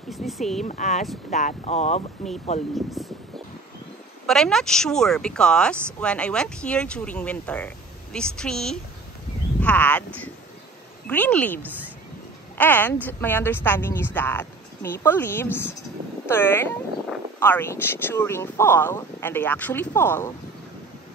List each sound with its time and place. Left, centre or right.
0.1 s speech: centre
0.7 s speech: left
2.7 s speech: centre
4.3 s a woman's voice: centre